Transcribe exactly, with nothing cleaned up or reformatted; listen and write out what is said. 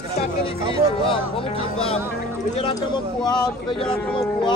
Aquele grito, vamos, vamos que vamos. Vem geral com a mão pro alto, vem geral com a mão pro alto.